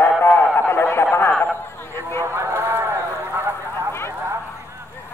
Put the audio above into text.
แล้วก็กลับมาลงจากมาครับ